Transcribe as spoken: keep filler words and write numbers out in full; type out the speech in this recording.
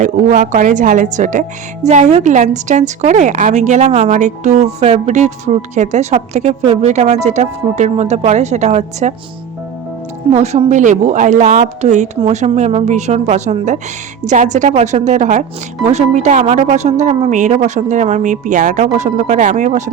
উয়া করে ঝালের চোটে। যাই হোক, লাঞ্চ টাঞ্চ করে আমি গেলাম আমার একটু ফেভারিট ফ্রুট খেতে। সব থেকে ফেভারিট আমার যেটা ফ্রুটের মধ্যে পড়ে সেটা হচ্ছে মৌসম্বি লেবু। I love to eat mosambi, আমার ভীষণ পছন্দের। যার যেটা পছন্দের হয়। মৌসম্বিটা আমারও পছন্দের, আমার মেয়েরও পছন্দের। আমার মেয়ে পেয়ারাটাও পছন্দ করে, আমিও পছন্দ।